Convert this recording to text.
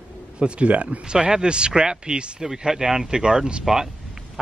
Let's do that. So I have this scrap piece that we cut down at the garden spot.